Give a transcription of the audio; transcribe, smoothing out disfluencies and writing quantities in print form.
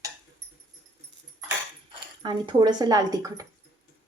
आणि थोडंसं लाल तिखट.